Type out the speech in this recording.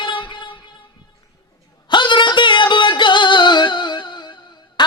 হযরতে আবু বকর।